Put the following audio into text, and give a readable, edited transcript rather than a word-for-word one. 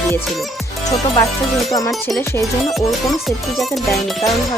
দিয়েছিল। ছোট বাচ্চা যেহেতু আমার ছেলে, সেই জন্য ওর কোনো সেফটি জ্যাকেট দেয়নি, কারণ।